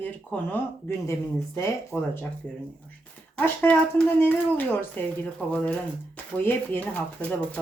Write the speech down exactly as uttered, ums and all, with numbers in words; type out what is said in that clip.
Bir konu gündeminizde olacak görünüyor. Aşk hayatında neler oluyor sevgili kovaların? Bu yepyeni haftada bakalım.